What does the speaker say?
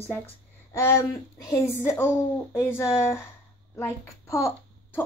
Legs. His little is a like part top.